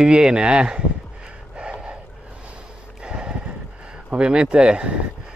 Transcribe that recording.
Viene, eh. Ovviamente.